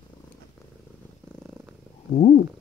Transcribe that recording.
Ooh.